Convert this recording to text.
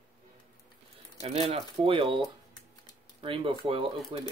And then a foil, rainbow foil, Oakland